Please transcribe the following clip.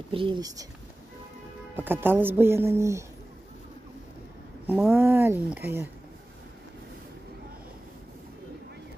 Прелесть. Покаталась бы я на ней. Маленькая.